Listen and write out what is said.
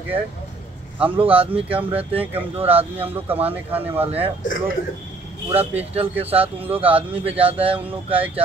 हम लोग आदमी कम रहते हैं, कमज़ोर आदमी, हम लोग कमाने खाने वाले हैं। उन लोग पूरा पिस्टल के साथ, उन लोग आदमी भी ज़्यादा है, उन लोग का एक।